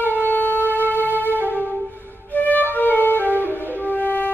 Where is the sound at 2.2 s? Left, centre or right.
Left.